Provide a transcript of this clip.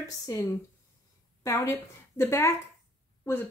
And bound it. The back was a